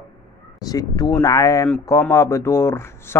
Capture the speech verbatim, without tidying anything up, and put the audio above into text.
ستون عام، قام بدور.